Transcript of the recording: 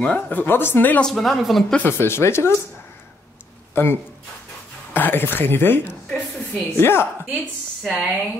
Wat is de Nederlandse benaming van een puffervis? Weet je dat? Ik heb geen idee. Een puffervis. Ja. Dit zijn...